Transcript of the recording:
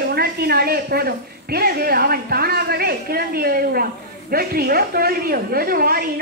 உணர்த்தினாலே போதும், பிறகு அவன் தானாகவே கிளர்ந்து எழுவான். வெற்றியோ தோல்வியோ எதுவாயினும்.